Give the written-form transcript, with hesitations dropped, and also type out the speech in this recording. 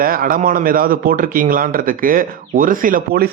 அடமானம் ஏதாவது போட்டிருக்கீங்களான்றதுக்கு ஒரு சில போலீஸ்.